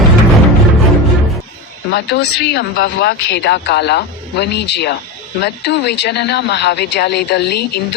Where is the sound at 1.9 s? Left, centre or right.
Left.